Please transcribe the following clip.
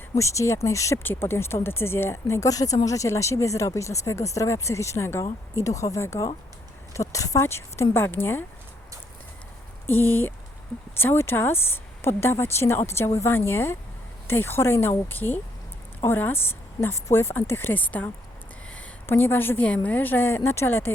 Musicie jak najszybciej podjąć tą decyzję. Najgorsze, co możecie dla siebie zrobić, dla swojego zdrowia psychicznego i duchowego, to trwać w tym bagnie i cały czas poddawać się na oddziaływanie tej chorej nauki oraz na wpływ antychrysta. Ponieważ wiemy, że na czele tej